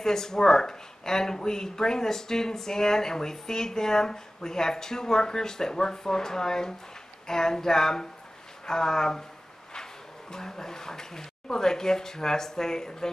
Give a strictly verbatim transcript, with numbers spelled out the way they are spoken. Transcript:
This work. And we bring the students in and we feed them. We have two workers that work full time, and um, um, well, I can't. People that give to us, they, they.